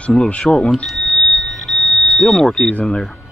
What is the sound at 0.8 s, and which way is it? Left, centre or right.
Smoke detector, centre.